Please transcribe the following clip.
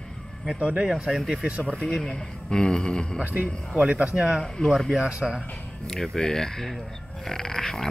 Metode yang saintifis seperti ini pasti kualitasnya luar biasa. Gitu ya. Iya. Ah,